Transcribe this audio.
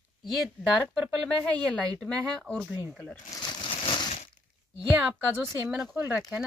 ये dark purple में है, ये लाइट में है और ग्रीन कलर। ये आपका जो सेम मैंने खोल रखा है ना।